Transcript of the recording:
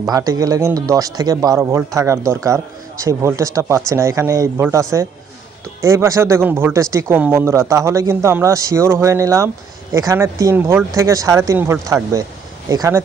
ভার্টিক্যালে কিন্তু 10 থেকে 12 ভোল্ট থাকার দরকার, সেই ভোল্টেজটা পাচ্ছি না। এখানে 8 ভোল্ট আছে। তো এই পাশেও দেখুন ভোল্টেজটি কম বন্ধুরা। তাহলে কিন্তু আমরা শিওর হয়ে নিলাম এখানে 3 ভোল্ট থেকে 3.5 ভোল্ট থাকবে, এখানে।